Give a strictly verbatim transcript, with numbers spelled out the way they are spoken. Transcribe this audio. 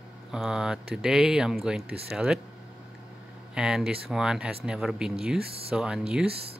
Uh, today I'm going to sell it, and this one has never been used, so unused.